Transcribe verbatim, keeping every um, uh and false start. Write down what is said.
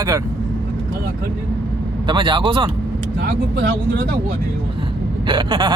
આગળ. તમે જાગો છો ને? જાગૃત પછી આ ઉંદર હતા હોવા દે એવો.